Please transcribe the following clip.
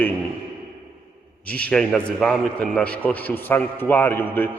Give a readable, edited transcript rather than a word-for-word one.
Dzisiaj nazywamy ten nasz kościół sanktuarium, gdy